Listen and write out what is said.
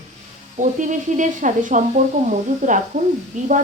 প্রতিবেশীদের সাথে সম্পর্ক মজুত রাখুন, বিবাদ।